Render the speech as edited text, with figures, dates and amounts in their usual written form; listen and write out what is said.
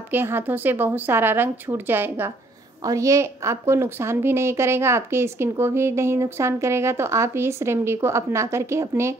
आपके हाथों से बहुत सारा रंग छूट जाएगा और ये आपको नुकसान भी नहीं करेगा, आपके स्किन को भी नहीं नुकसान करेगा। तो आप इस रेमेडी को अपना करके अपने।